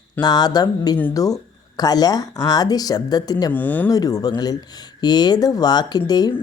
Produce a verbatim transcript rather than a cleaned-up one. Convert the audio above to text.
നാദം, ബിന്ദു, കല ആദി ശബ്ദത്തിന്റെ മൂന്ന് രൂപങ്ങളിൽ ഏത് വാക്കിന്റെയും.